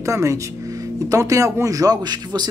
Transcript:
Então tem alguns jogos que você